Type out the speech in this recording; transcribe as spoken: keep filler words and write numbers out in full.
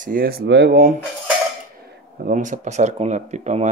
Así es, luego nos vamos a pasar con la pipa más.